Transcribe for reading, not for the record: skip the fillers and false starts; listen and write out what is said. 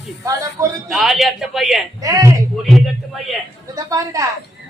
அட பொறுத்து. தாலி அத்த பையன். டேய். கொடிய கட்டு பையன். இத பாருடா.